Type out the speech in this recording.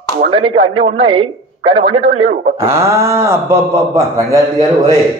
వండనికి అన్ని ఉన్నాయి కానీ వండేటోళ్ళు లేరు. అబ్బా రంగారెడ్డి గారు, ఒరే.